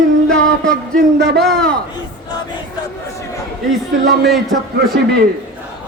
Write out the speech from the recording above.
জিন্দাবাদ জিন্দাবাদ, ইসলামী ছাত্র শিবির।